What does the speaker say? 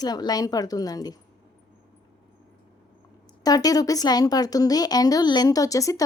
Line పడుతుందండి. 30 rupees line పడుతుంది. And length వచ్చేసి.